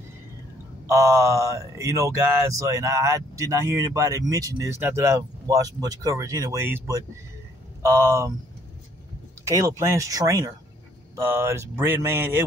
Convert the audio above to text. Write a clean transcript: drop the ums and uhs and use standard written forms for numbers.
You know, guys, and I did not hear anybody mention this, not that I've watched much coverage anyways, but Caleb Plant's trainer, this Breadman